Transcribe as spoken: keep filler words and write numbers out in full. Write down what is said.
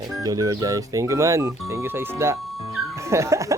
Jolly guys. Thank you man. Thank you sa isda.